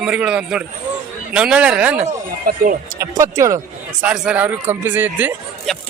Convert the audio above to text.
ಮರಿಗಳು ಅಂತ ನೋಡ್ರಿ. ನಾವು 77. 77. ಸಾರಿ ಸರ್, ಅವ್ರಿಗೆ ಕನ್ಫ್ಯೂಸ್ ಐತಿ.